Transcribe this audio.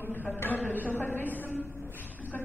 Ходоры. Еще.